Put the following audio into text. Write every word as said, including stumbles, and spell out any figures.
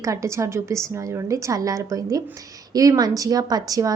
కట్టుచారు చూపిస్తున్నా చూడండి, చల్లారిపోయింది. ఇవి మంచిగా పచ్చి.